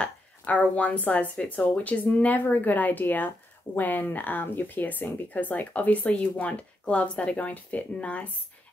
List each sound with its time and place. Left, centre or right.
0.0 s speech: centre